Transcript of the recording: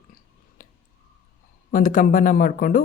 ಒಂದು ಕಂಬನ ಮಾಡಿಕೊಂಡು.